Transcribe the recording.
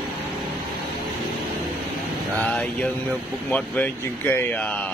ហើយយើងមានពុកមាត់វែងជាងគេ។